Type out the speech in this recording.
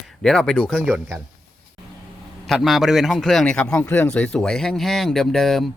เดี๋ยวเราไปดูเครื่องยนต์กัน ถัดมาบริเวณห้องเครื่องนี่ครับห้องเครื่องสวยๆ แห้งๆ เดิม